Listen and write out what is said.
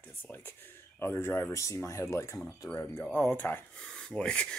Like, other drivers see my headlight coming up the road and go, oh, okay. Like,